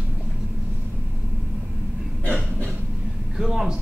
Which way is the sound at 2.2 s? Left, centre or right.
Left.